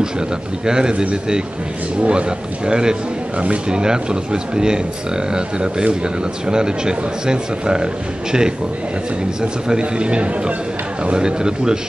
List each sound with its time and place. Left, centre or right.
0.7 s speech: centre
2.0 s speech: right